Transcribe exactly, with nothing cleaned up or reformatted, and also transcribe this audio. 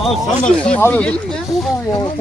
Abi gelin ya.